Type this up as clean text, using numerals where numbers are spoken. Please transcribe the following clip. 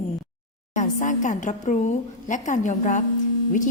1 การสร้างการรับรู้และการยอมรับวิธี